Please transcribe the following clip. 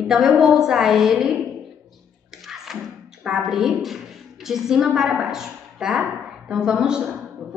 Então, eu vou usar ele assim, para abrir de cima para baixo, tá? Então, vamos lá.